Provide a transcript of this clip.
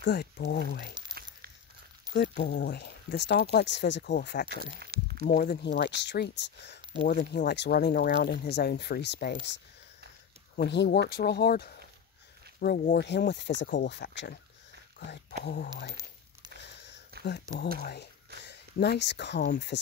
Good boy. Good boy. This dog likes physical affection more than he likes treats, more than he likes running around in his own free space. When he works real hard, reward him with physical affection. Good boy. Good boy. Nice, calm physical.